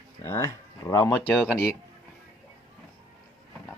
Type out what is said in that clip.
นะเรามาเจอกันอีก